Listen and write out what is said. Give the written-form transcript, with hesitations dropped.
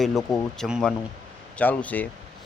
લોકો જમવાનું ચાલુ છે.